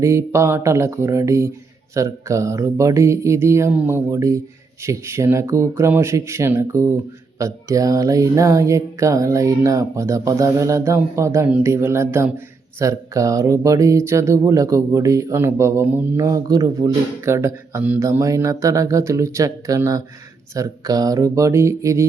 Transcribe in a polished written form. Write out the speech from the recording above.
పాటలకు రెడీ. సర్కారు బడి ఇది అమ్మ ఒడి. శిక్షణకు క్రమశిక్షణకు పద్యాలైనా ఎక్కాలైనా పద పద వెళదాం పదండి వెళదాం. సర్కారు బడి చదువులకు గుడి, అనుభవమున్న గురువులిక్కడ, అందమైన తరగతులు చక్కన. సర్కారు బడి ఇది.